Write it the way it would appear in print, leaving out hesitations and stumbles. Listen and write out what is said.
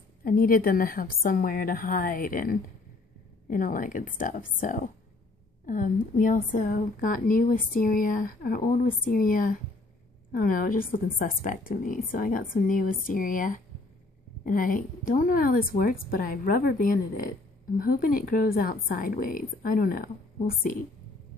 I needed them to have somewhere to hide and all that good stuff. So we also got new wisteria. Our old wisteria, I don't know, just looking suspect to me. So I got some new wisteria. And I don't know how this works, but I rubber banded it. I'm hoping it grows out sideways. I don't know. We'll see.